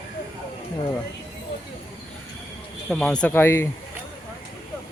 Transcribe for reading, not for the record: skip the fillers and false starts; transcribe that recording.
हे बघा. तर माणसं काही.